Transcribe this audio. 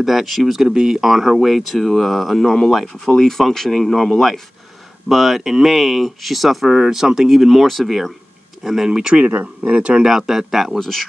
That she was going to be on her way to a normal life, a fully functioning normal life. But in May, she suffered something even more severe, and then we treated her, and it turned out that that was a stroke.